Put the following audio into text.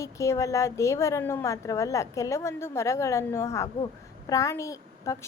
ಕೇವಲ ದೇವರನ್ನು ಮಾತ್ರವಲ್ಲ, ಕೆಲವೊಂದು ಮರಗಳನ್ನು ಹಾಗೂ ಪ್ರಾಣಿ.